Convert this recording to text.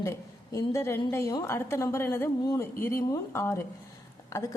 இந்த ரெண்டையும் அடுத்த நம்பர் என்னது? 3, இரி 3 6. அதுக்கு.